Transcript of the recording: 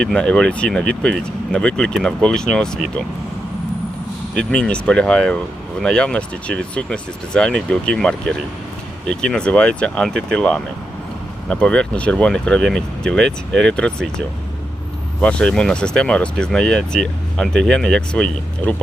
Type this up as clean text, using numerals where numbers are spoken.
Еволюційна відповідь на виклики навколишнього світу. Відмінність полягає в наявності чи відсутності спеціальних білків-маркерів, які називаються антитілами, на поверхні червоних кров'яних тілець еритроцитів. Ваша імунна система розпізнає ці антигени як свої. Група.